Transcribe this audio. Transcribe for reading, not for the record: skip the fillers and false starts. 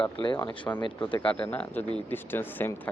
কাটলে অনেক সময় মেট্রোতে কাটে না, যদি ডিস্টেন্স সেম থাকে।